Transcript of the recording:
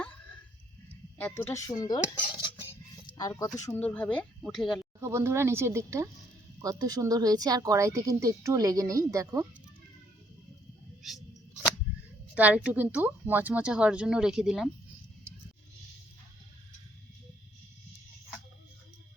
এতটা সুন্দর আর কত সুন্দরভাবে উঠে গেল। দেখো বন্ধুরা, নিচের দিকটা কত সুন্দর হয়েছে, আর কড়াইতে কিন্তু একটু লেগে নেই। দেখো, তো আর একটু কিন্তু মচমচা হওয়ার জন্য রেখে দিলাম।